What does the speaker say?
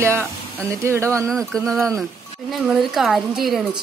എന്നിട്ട് ഇവിടെ വന്ന് നിക്കുന്നതാന്ന്. പിന്നെ നിങ്ങളൊരു കാര്യം ചെയ്യണേ.